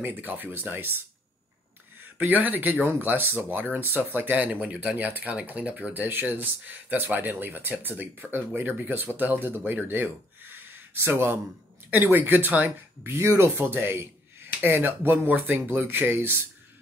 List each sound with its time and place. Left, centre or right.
0.0 s speech: right
2.1 s speech: right
13.0 s speech: right